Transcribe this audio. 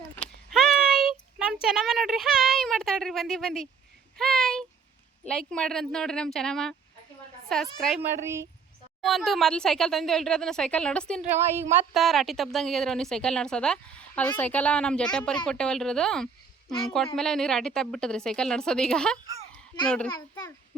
Hi, ನಮ್ಮ ಚೆನ್ನಮ್ಮ ನೋಡ್ರಿ, hi ಮಾಡ್ತಾಳ್ರಿ. ಬಂದಿ ಬಂದಿ, ಹಾಯ್. ಲೈಕ್ ಮಾಡ್ರಿ ಅಂತ ನೋಡ್ರಿ ನಮ್ಮ ಚೆನ್ನಮ್ಮ. ಸಬ್ಸ್ಕ್ರೈಬ್ ಮಾಡ್ರಿ. ಅಂತೂ ಮೊದ್ಲು ಸೈಕಲ್ ತಂದೇವಲ್ರಿ, ಅದನ್ನ ಸೈಕಲ್ ನಡೆಸ್ತೀನಿ ರೀ ಅವ. ಈಗ ಮತ್ತೆ ರಾಟಿ ತಪ್ಪದಂಗೆ ಆಗ್ಯದ್ರಿ ಅವ್ನಿಗೆ ಸೈಕಲ್ ನಡ್ಸೋದ. ಅದು ಸೈಕಲ ನಮ್ಮ ಜಟಪರಿ ಕೊಟ್ಟೇವಲ್ರಿ ಅದು. ಕೊಟ್ಮೇಲೆ ಅವ್ನಿಗೆ ರಾಟಿ ತಪ್ಪಿಬಿಟ್ಟದ್ರಿ ಸೈಕಲ್ ನಡ್ಸೋದು ಈಗ ನೋಡ್ರಿ.